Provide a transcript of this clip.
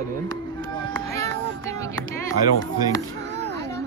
Nice. Did we get that? I don't think.